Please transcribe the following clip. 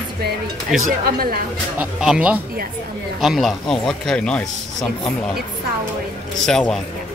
Very. Is it amla? Amla? Yes, amla. Amla. Oh, okay, nice. Some amla. It's sour. Sour. Yeah.